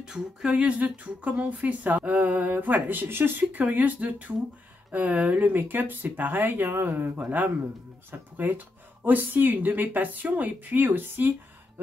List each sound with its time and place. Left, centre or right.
0.0 s speech: centre; by 3.4 s right
3.7 s speech: right
5.5 s speech: right
7.2 s speech: right